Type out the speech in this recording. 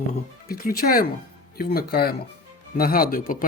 Підключаємо і вмикаємо. Нагадую, попередньо.